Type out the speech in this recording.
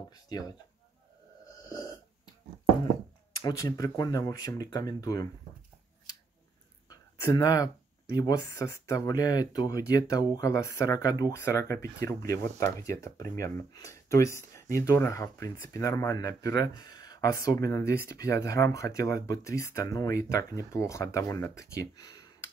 Сделать. Очень прикольно, в общем, рекомендую. Цена его составляет где-то около 42-45 рублей. Вот так где-то примерно. То есть недорого, в принципе, нормальное пюре. Особенно 250 грамм, хотелось бы 300, но и так неплохо довольно-таки.